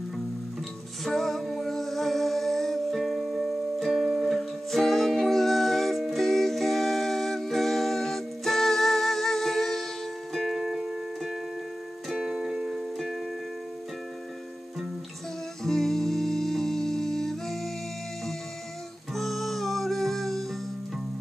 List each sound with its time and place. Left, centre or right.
1.0 s music: centre
10.6 s music: centre
15.6 s music: centre
19.1 s music: centre